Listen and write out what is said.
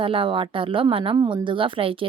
మసాలా వాటర్లో మనం ముందుగా ఫ్రై.